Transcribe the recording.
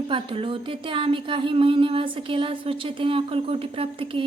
पातलो. तेथे आम्ही काही महिने वास केला. स्वच्छतेने अक्कलकोटी प्राप्त.